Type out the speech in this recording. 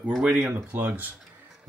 We're waiting on the plugs.